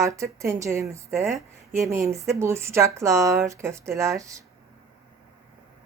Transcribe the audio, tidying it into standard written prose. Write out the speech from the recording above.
Artık tenceremizde, yemeğimizde buluşacaklar köfteler.